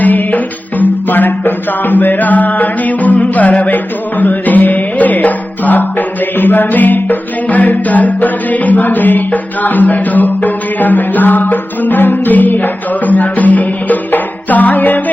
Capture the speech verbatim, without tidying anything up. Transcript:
மணக்கும் சாம்பிராணி உன் வரவை கூறுதே. காக்கும் தெய்வமே, எங்கள் கற்ப தெய்வமே, நாங்கள் நோக்கும் இடமெல்லாம் உந்தன் வீர தோற்றமே. சாயமே.